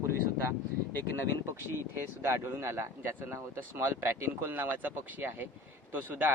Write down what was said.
पूर्वीसुद्धा एक नवीन पक्षी इथे सुद्धा आढळून आला, ज्याचं नाव होतं स्मॉल प्रॅटिनकोल नावाचा पक्षी आहे. तो सुद्धा.